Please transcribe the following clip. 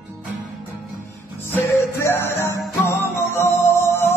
Se te hará cómodo.